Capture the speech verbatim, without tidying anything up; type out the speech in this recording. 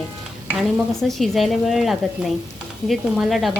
आणि मग असं शिजायला वेळ लागत नाही, म्हणजे तुम्हाला डबा.